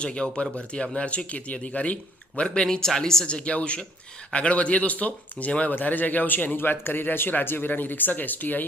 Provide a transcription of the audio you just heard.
જગ્યાઓ પર ભરતી આવનાર છે. ખેતી અધિકારી વર્ગ 2ની 40 જગ્યાઓ છે. આગળ વધીએ દોસ્તો, જેમાં વધારે જગ્યાઓ છે એની જ વાત કરી રહ્યા છે. રાજ્ય વેરા નિરીક્ષક એસટીઆઈ.